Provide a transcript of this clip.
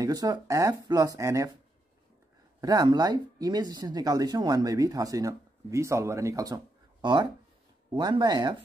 भनेको छ F plus NF र हामीलाई इमेज डिस्टेन्स निकाल्दैछौँ, 1 बाई भी थाहा छैन, भी सल्भ गरेर निकाल्छौँ। Or 1 by F.